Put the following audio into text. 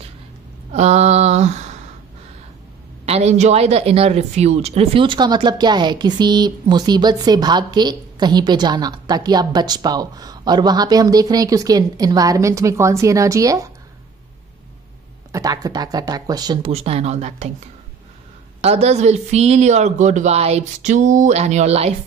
And enjoy the inner refuge. Refuge का मतलब क्या है? किसी मुसीबत से भाग के कहीं पे जाना ताकि आप बच पाओ। और वहां पे हम देख रहे हैं कि उसके एनवायरनमेंट में कौन सी एनर्जी है, attack attack attack, question पूछना and all that thing. Others will feel your good vibes too and your life.